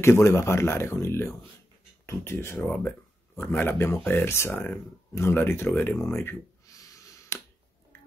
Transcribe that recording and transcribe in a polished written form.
Che voleva parlare con il leone. Tutti dissero: vabbè, ormai l'abbiamo persa, non la ritroveremo mai più.